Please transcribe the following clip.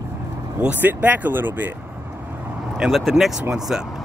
We'll sit back a little bit and let the next ones up.